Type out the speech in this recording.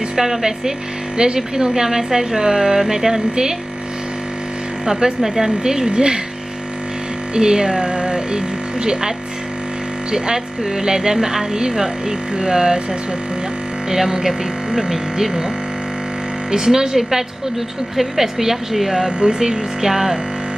Super bien passé. Là j'ai pris donc un massage maternité, enfin post-maternité je veux dire. Et du coup j'ai hâte que la dame arrive et que ça soit trop bien. Et là mon café est cool mais il est loin. Et sinon j'ai pas trop de trucs prévus parce que hier j'ai bossé jusqu'à